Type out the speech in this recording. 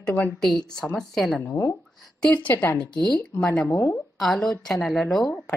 సమస్యలను తీర్చటానికి మనము ఆలోచనలలో.